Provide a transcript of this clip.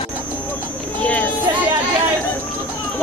Yes.